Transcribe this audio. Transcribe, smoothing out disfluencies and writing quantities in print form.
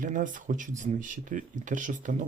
Нас хочуть знищити і держустанови.